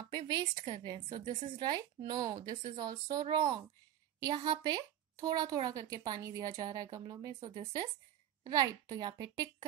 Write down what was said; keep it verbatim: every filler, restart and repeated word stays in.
पे वेस्ट कर रहे हैं। So this is right, no, this is also wrong. यहाँ पे थोड़ा थोड़ा करके पानी दिया जा रहा है गमलों में, so this is right. तो यहाँ पे टिक।